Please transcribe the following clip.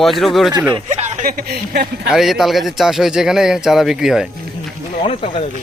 বজ্র পড়েছিল। আর এই যে তাল গাছের চাষ হয়েছে এখানে, এখানে চারা বিক্রি হয়। অনেক তাল গাছ আছে।